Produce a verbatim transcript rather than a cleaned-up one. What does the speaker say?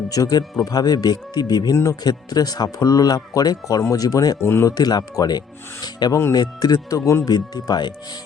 রাজযোগের প্রভাবে ব্যক্তি বিভিন্ন ক্ষেত্রে সাফল্য লাভ করে, কর্মজীবনে উন্নতি লাভ করে এবং নেতৃত্ব গুণ বৃদ্ধি পায়।